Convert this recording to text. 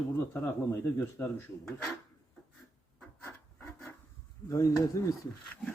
Burada taraklamayı da göstermiş oluruz. Daha incesi mi istiyorsun?